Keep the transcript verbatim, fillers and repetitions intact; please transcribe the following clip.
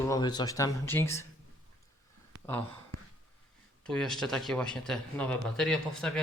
Coś tam, Jinx. O, tu jeszcze takie właśnie te nowe baterie powstawiali.